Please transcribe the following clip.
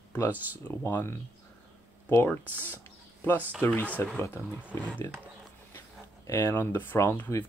plus 1 ports, plus the reset button if we need it. And on the front we've